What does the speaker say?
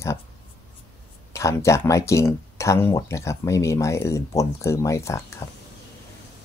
ครับ ทำจากไม้จริงทั้งหมดนะครับไม่มีไม้อื่นปนคือไม้สักครับ